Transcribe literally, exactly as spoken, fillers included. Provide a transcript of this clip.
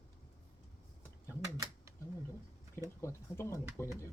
양면, 양면도 필요 없을 것 같아요. 한쪽만 보이는데요.